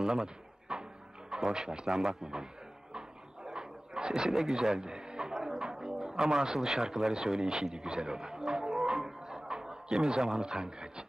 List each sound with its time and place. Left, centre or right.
0.0 s drawer open or close: centre
1.3 s a man's voice: centre
3.4 s a sound: centre
8.6 s music: centre
9.3 s a man's voice: centre